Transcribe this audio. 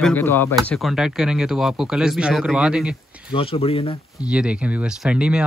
होंगे तो आप भाई से कांटेक्ट करेंगे तो वो आपको कलर्स भी शो करवा देंगे। जो आजकल बड़ी है ना, ये देखें व्यूअर्स, फेंडी में।